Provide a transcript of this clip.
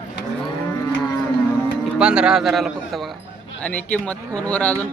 ही 15,000ला फक्त बघा आणि किंमत फोनवर अजून.